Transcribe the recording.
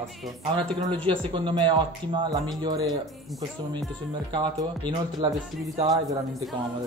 Ha una tecnologia secondo me ottima, la migliore in questo momento sul mercato, e inoltre la vestibilità è veramente comoda.